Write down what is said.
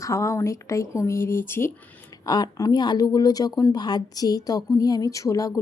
খাওয়া অনেকটাই কমিয়ে দিয়েছি। আর আমি আলুগুলো যখন ভাজছি তখনই আমি ছোলাগুলো।